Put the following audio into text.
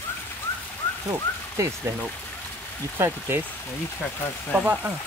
Look, taste then. Nope. You try to taste. Yeah, you try first. Papa, ah.